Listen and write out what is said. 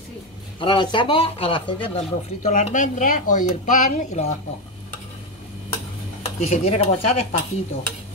Ahora lo echamos al aceite donde frito la almendra, hoy el pan y los ajos. Y se tiene que pochar despacito.